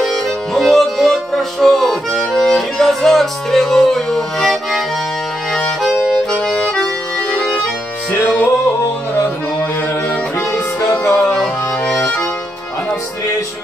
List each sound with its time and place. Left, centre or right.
0.0 s music: centre
5.5 s accordion: centre
6.3 s accordion: centre
10.8 s music: left
11.3 s accordion: centre